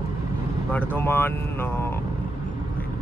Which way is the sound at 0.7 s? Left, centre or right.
Centre.